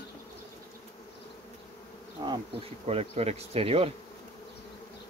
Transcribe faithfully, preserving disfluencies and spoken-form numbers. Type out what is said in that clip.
Am pus și colector exterior.